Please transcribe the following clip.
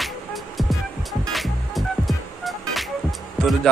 तो।